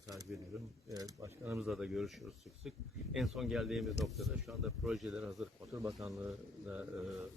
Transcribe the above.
Takip ediyorum. Başkanımızla da görüşüyoruz sık sık. En son geldiğimiz noktada şu anda projeler hazır. Kültür Bakanlığı da